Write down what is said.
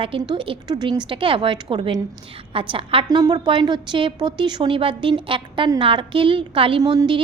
কিন্তু একটু ড্রিঙ্কসটাকে অ্যাভয়েড করবেন। আচ্ছা, 8 নম্বর পয়েন্ট হচ্ছে প্রতি শনিবার দিন একটা নারকেল কালী মন্দিরে।